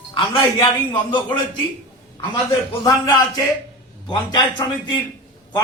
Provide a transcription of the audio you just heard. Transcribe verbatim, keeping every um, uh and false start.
আমরা হিয়ারিং বন্ধ করেছি। আমাদের প্রধানরা আছে, পঞ্চায়েত সমিতির।